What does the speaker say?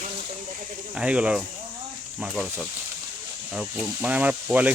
আহি গ'ল আৰু মাকৰ ওচৰত। আৰু মানে আমাৰ পোৱালি।